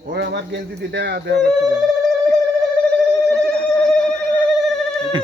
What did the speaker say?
ওই আমার গেঞ্জি দিটা দেওয়া।